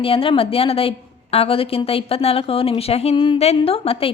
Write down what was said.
ಅಂದರೆ ಮಧ್ಯಾಹ್ನದ ಆಗೋದಕ್ಕಿಂತ 24 ನಿಮಿಷ ಹಿಂದೆಂದು ಮತ್ತು.